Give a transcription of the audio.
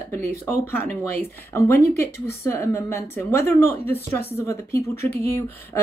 Beliefs, old patterning ways, and when you get to a certain momentum, whether or not the stresses of other people trigger you,